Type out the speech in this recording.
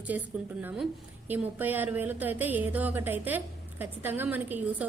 చేసుకుంటున్నాము. ఈ 36,000తో అయితే ఏదో ఒకటైతే ఖచ్చితంగా మనకి యూస్.